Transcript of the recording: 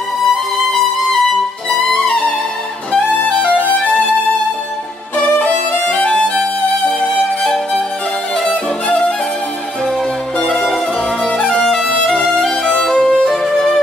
(no speech)